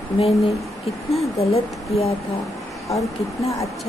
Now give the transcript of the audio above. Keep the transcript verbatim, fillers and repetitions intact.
मैंने कितना गलत किया था और कितना अच्छा।